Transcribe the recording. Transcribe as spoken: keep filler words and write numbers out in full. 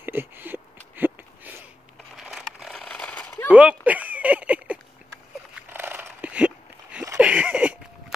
Whoop.